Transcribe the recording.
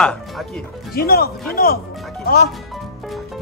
Aqui. De novo, de novo. Aqui. Ó.